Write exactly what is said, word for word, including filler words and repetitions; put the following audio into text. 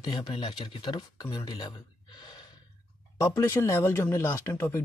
हैं अपने लेक्चर की तरफ। Community level, population level जो हमने last time topic.